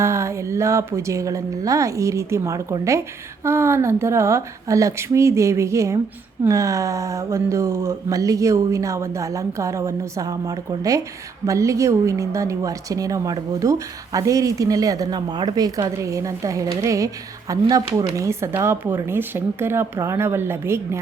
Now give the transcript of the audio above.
ಎಲ್ಲ ಪೂಜೆಗಳನ್ನೆಲ್ಲ ಈ ರೀತಿ ಮಾಡಿಕೊಂಡೆ. ನಂತರ ಲಕ್ಷ್ಮೀ ದೇವಿಗೆ ಒಂದು ಮಲ್ಲಿಗೆ ಹೂವಿನ ಒಂದು ಅಲಂಕಾರವನ್ನು ಸಹ ಮಾಡಿಕೊಂಡೆ. ಮಲ್ಲಿಗೆ ಹೂವಿನಿಂದ ನೀವು ಅರ್ಚನೆಯನ್ನು ಮಾಡ್ಬೋದು. ಅದೇ ರೀತಿಯಲ್ಲಿ ಅದನ್ನು ಮಾಡಬೇಕಾದ್ರೆ ಏನಂತ ಹೇಳಿದ್ರೆ, ಅನ್ನಪೂರ್ಣೆ ಸದಾಪೂರ್ಣೆ ಶಂಕರ ಪ್ರಾಣವಲ್ಲಭೆ.